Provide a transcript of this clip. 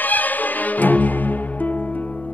(no speech)